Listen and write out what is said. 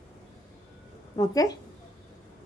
Okay.